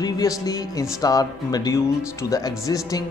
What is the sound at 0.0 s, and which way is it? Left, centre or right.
Speech, centre.